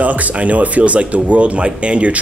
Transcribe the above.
Sucks. I know it feels like the world might end. You're